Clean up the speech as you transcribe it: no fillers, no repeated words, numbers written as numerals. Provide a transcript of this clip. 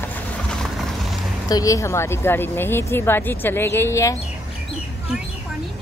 तो ये हमारी गाड़ी नहीं थी बाजी, चले गई है।